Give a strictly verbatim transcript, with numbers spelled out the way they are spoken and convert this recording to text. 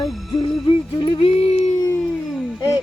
Jalebi jalebi.